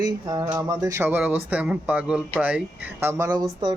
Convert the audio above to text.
আর আমাদের সবার অবস্থা এমন পাগল প্রায়, আমার অবস্থা।